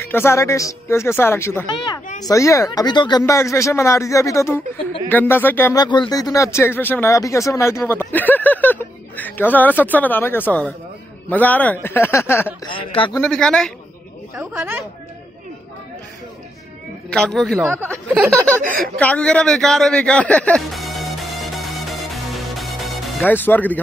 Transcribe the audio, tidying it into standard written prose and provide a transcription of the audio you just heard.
कैसा आ रहा है टेस्ट? टेस्ट कैसा आ रहा है अक्षिता? सही है। अभी तो गंदा एक्सप्रेशन बना रही थी, अभी तो तू गंदा सा कैमरा खोलते ही तूने अच्छे एक्सप्रेशन बनाया, अभी कैसे बनाई थी वो बता। कैसा आ रहा है? सच सा बताना कैसा आ रहा है? मजा आ रहा है? काकू ने भी खाना है? काकू खाना है? काकू को खिलाओ। काकू कह रहा बेकार है, बेकार है। गाइस स्वर्ग दिखा।